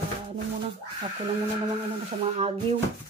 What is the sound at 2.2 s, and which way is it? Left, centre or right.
Speech, centre.